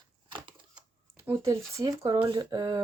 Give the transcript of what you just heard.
У тельців король.